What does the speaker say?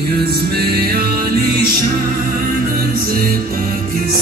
अज़्म आलीशान अर्ज़।